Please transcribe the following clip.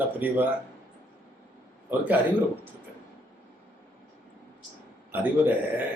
பெரியவா அவருக்கு அறிவுரை கொடுத்துருக்காரு. அறிவுரை.